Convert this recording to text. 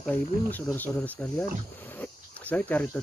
Bapak Ibu, saudara-saudara sekalian, saya cari.